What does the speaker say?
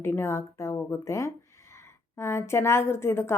Continue ಆಗ್ತಾ ಹೋಗುತ್ತೆ. ಚೆನ್ನಾಗಿರುತ್ತೆ ಇದು.